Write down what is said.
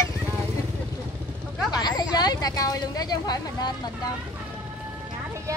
Không có cả thế giới người ta coi luôn đó chứ không phải mình nên mình đâu. Cả thế giới.